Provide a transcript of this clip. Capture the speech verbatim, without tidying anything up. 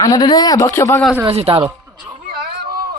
આને દે દે, ભક્ષ્ય ભાગાવશે પછી તારો.